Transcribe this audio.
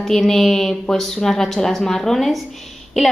Tiene pues unas racholas marrones y la